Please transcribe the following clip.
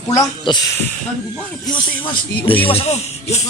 Pula. Sabi ko, bakit? Iwas na iwas. Umiiwas ako. Iwas.